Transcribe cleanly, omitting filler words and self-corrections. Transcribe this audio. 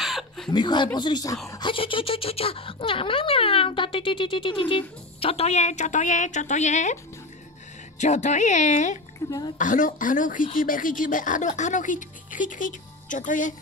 Michael, pozri sa. Čo to je, čo to je, čo to je? Čo to je? Áno, áno, chytíme, chytíme, áno, áno, chyť, chyť, chyť. Čo to je?